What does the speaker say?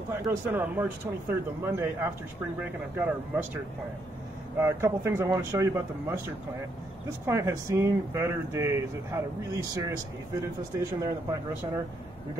Plant Growth Center on March 23rd, the Monday after spring break, and I've got our mustard plant. A couple things I want to show you about the mustard plant. This plant has seen better days. It had a really serious aphid infestation there in the Plant Growth Center. We